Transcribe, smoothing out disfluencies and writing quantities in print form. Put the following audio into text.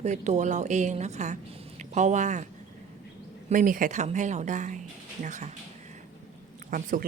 ด้วยตัวเราเองนะคะ เพราะว่า ไม่มีใครทำให้เราได้นะคะ ความสุข